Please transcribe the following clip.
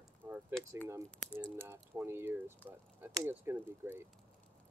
Or fixing them in 20 years, but I think it's going to be great.